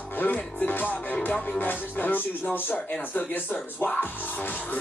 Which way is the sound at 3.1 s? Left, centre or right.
Left.